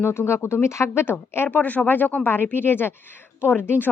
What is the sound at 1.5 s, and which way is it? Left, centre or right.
Speech, left.